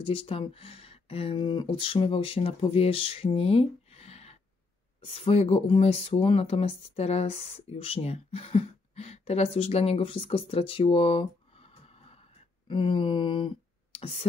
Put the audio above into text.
Gdzieś tam utrzymywał się na powierzchni swojego umysłu, natomiast teraz już nie. Teraz już dla niego wszystko straciło.